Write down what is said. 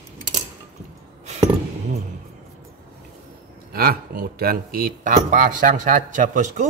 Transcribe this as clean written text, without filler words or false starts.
Nah, kemudian kita pasang saja bosku.